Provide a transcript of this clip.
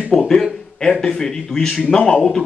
Poder é deferido isso e não há outro.